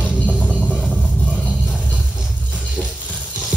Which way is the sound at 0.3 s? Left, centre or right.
Centre.